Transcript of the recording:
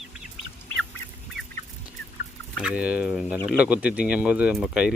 அது இந்த நெல்லை கொத்தி திங்கும்போது நம்ம கையில்.